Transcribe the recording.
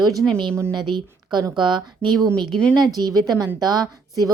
ప్రయోజనమేమున్నది? కనుక నీవు మిగిలిన జీవితమంతా శివ.